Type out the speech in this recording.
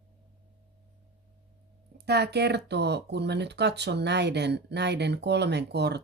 Tämä kertoo, kun mä nyt katson näiden kolmen kortin.